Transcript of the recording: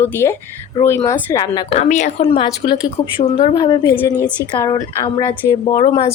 দিয়ে রুই মাছ রান্না করি। আমি এখন মাছগুলোকে খুব সুন্দরভাবে ভেজে নিয়েছি, কারণ আমরা যে বড় মাছ।